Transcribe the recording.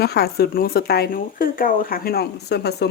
นาะค่ะ สูตรหนูสไตล์หนูคือเก่าค่ะพี่น้อง ส่วนผสม